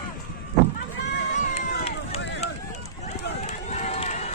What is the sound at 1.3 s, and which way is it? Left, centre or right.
Run, left.